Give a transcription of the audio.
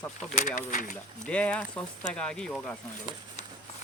ಸತ್ವ ಬೇರೆ ಯಾವುದರಲ್ಲೂ ಇಲ್ಲ. ದೇಹ ಸ್ವಸ್ಥಗಾಗಿ ಯೋಗಾಸನಗಳು.